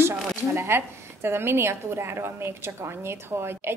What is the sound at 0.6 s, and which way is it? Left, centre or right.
A woman's voice, right.